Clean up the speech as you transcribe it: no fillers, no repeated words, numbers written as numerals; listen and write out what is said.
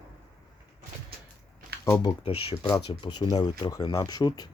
Obok też się prace posunęły trochę naprzód.